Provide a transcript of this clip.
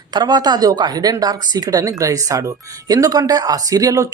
తర్వాత అది ఒక hidden dark secret అని గ్రహిస్తాడు. ఎందుకంటే ఆ సీరియల్లో